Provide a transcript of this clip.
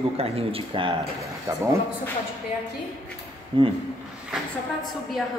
O carrinho de carga, tá bom? Coloca o sofá de pé aqui. Só pra subir a